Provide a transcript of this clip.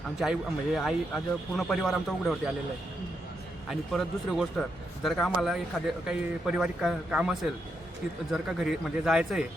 आमची आई म्हणजे आई आज पूर्ण परिवार आमचा उघड्यावरती आलेला आहे. आणि परत दुसरी गोष्ट, जर का आम्हाला एखादे काही पारिवारिक काम असेल की जर का घरी म्हणजे जायचं आहे.